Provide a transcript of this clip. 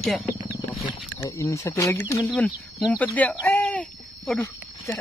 Ya. Oke, ini satu lagi teman-teman. Ngumpet dia. Waduh.